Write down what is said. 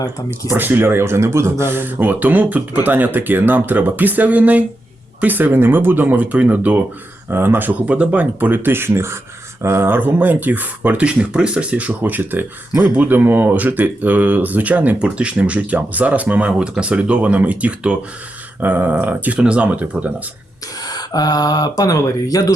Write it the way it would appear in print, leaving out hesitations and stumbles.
Там якісь Про Шиллера я вже не буду. Да. От, тому тут питання таке: нам треба після війни. Після війни ми будемо відповідно до наших уподобань, політичних аргументів, політичних пристрастей, якщо хочете, ми будемо жити звичайним політичним життям. Зараз ми маємо бути консолідованими, і ті, хто не з нами, той проти нас. Пане Валерію, я дуже.